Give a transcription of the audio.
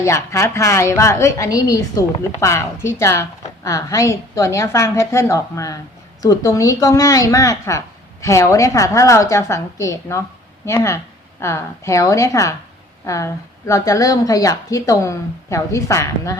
อยากท้าทายว่า เอ้ย อันนี้มีสูตรหรือเปล่าที่จะให้ตัวนี้สร้าง pattern ออกมา สูตรตรงนี้ก็ง่ายมากค่ะ แถวเนี่ยค่ะ ถ้าเราจะสังเกตเนาะ เนี่ยค่ะ แถวเนี่ยค่ะ เราจะเริ่มขยับที่ตรงแถวที่3นะคะ